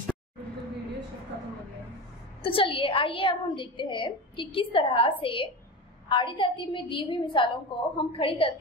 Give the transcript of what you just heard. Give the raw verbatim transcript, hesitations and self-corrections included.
तो चलिए आइए अब हम देखते हैं कि किस तरह से आड़ी तरतीब में दी हुई मिसालों को हम खड़ी तरतीब।